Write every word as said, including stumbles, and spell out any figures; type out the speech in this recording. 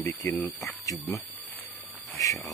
Bikin takjub mah. Masya.